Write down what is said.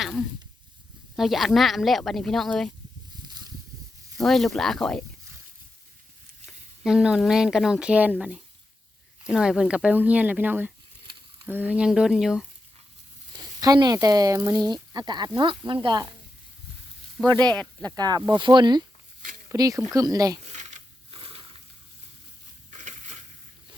ำ เราอยากน้ำแล้วบัดนี้พี่น้องเอ้ย โอ้ย ลูกหลาข่อย ยังน้องแนนกับน้องแคนบัดนี้ จักหน่อยเพิ่นก็ไปโรงเรียนแล้วพี่น้องเอ้ย เออ ยังดนอยู่ ไคแน่แต่มื้อนี้อากาศเนาะ มันก็บ่แดดแล้วก็บ่ฝน พอดีครึ้มๆ เด้